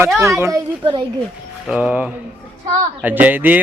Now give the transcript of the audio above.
કોણ કોણ? તો આ જયદીપ.